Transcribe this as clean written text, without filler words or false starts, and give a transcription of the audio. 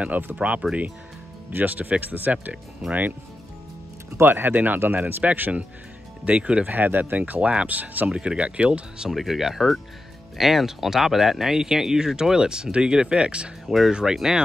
Of the property just to fix the septic, right? But had they not done that inspection, they could have had that thing collapse. Somebody could have got killed. Somebody could have got hurt. And on top of that, now you can't use your toilets until you get it fixed. Whereas right now,